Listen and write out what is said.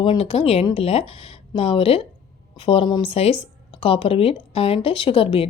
ஒவ்வொன்றுக்கும் எண்டில் நான் ஒரு 4 mm size copper bead and sugar bead.